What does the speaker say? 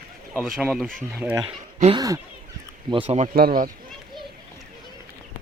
Alışamadım şunlara ya. Basamaklar var.